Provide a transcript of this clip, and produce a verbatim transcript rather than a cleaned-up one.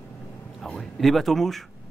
Ah ouais. Les bateaux-mouches?